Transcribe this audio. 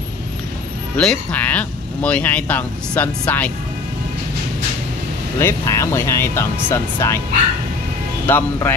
Clip thả 12 tầng Sunshine. Clip thả 12 tầng Sunshine. Đâm.